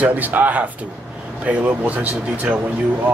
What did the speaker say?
At least I have to pay a little more attention to detail when you